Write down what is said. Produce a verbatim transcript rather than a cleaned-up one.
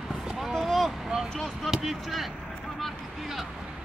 Ивчо, стъпи, Ивче! Така, Марки, стига!